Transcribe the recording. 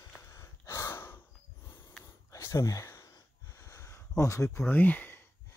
Ahí está, miren. Vamos a subir por ahí.